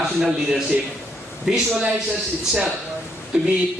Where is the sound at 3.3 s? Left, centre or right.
Centre.